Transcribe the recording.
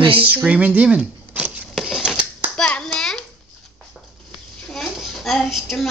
Is Screaming Demon. Batman.